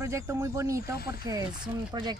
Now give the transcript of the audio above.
Proyecto muy bonito porque es un proyecto